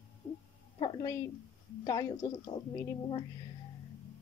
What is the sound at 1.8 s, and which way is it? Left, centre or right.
Speech, centre.